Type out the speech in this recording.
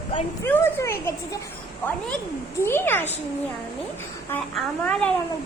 Confuse হয়ে গেছে যে অনেক দিন আসিনি আমি। আর আমার।